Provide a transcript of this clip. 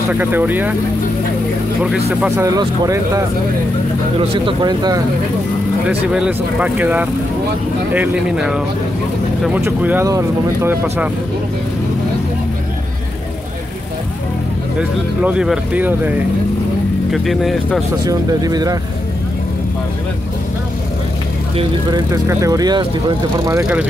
Esta categoría, porque si se pasa de los 40, de los 140 decibeles, va a quedar eliminado. O sea, mucho cuidado al momento de pasar. Es lo divertido que tiene esta estación de Dividrag. Tiene diferentes categorías, diferente forma de calificación.